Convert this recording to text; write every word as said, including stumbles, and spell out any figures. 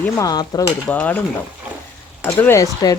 മാത്രം ഒരുപാടുണ്ടാവും. അത് വേസ്റ്റായിട്ട്.